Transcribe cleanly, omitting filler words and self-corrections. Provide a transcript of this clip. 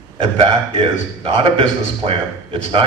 And that is not a business plan. It's not.